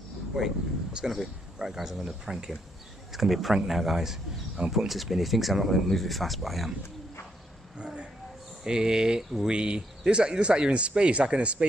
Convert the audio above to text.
Wait, what's going to be? Right, guys, I'm going to prank him. It's going to be a prank now, guys. I'm going to put him to spin. He thinks I'm not going to move it fast, but I am. Right. Here we. It looks like you're in space, like in a space.